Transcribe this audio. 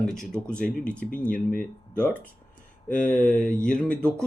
9 Eylül 2024. 29.